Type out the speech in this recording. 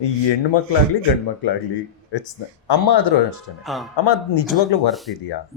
ಈ ಹೆಣ್ಮಕ್ಳಾಗ್ಲಿ ಗಂಡ್ ಮಕ್ಳಾಗ್ಲಿ, ಇಟ್ಸ್ ಅಮ್ಮ ಆದ್ರೂ ಅಷ್ಟೇ. ಅಮ್ಮ, ಅದ್ ನಿಜವಾಗ್ಲೂ ವರ್ತ್ ಇದೆಯಾ?